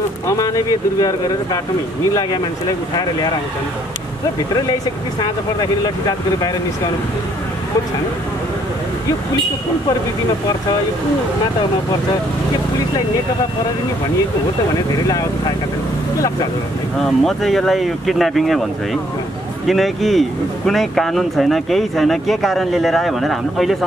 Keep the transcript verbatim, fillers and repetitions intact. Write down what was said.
अमानवीय दुर्व्यवहार गरेर बाटोमा हिँडिलागेका मान्छेलाई उठाएर ल्याएर आउँछन् र भित्र ल्याइसकेपछि साँझ पर्दाखेरि लठीचार्ज गरेर बाहिर निस्काउनु खोज्छन्। यो पुलिसको कुन प्रवृत्तिमा पर्छ, यो कुन मात्रामा पर्छ, के पुलिसलाई नेकपा प्रहरी नै भनिएको हो त भनेर धेरैले आवाज उठाएका छन्। के लाग्छ हजुरहरूलाई? म चाहिँ यसलाई किडन्यापिङै भन्छु है, किनकि कुनै कानुन छैन, केही छैन, के कारणले लिएर आयो भनेर हामीले अहिलेसम्म।